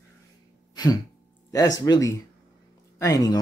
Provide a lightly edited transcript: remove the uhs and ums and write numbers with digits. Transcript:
That's really, I ain't even gonna.